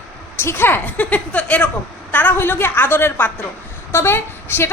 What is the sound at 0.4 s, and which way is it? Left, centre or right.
A woman's voice, left.